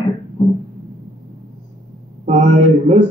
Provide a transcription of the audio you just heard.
I missed.